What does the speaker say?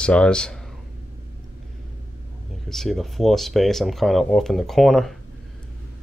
Size. You can see the floor space. I'm kind of off in the corner.